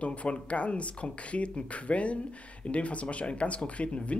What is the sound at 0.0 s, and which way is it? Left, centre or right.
Speech, left.